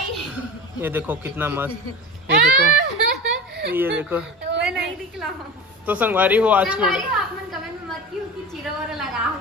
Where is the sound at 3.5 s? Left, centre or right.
Right.